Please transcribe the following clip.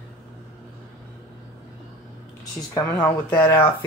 She's coming home with that outfit.